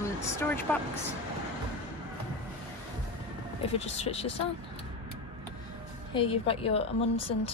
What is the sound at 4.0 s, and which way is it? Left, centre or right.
Speech, centre.